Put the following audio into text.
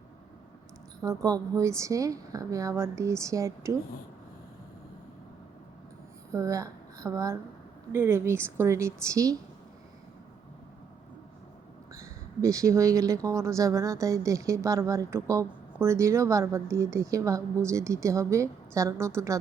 আমার কম হয়েছে, আমি আবার দিয়েছি আর একটু। এভাবে আবার নেড়ে মিক্স করে নিচ্ছি। বেশি হয়ে গেলে কমানো যাবে না, তাই দেখে বারবার একটু কম করে দিলেও বারবার দিয়ে দেখে বুঝে দিতে হবে। যারা নতুন।